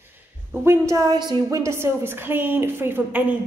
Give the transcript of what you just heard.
The window, so your windowsill is clean, free from any